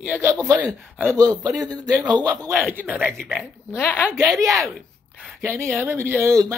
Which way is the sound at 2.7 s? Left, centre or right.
Right.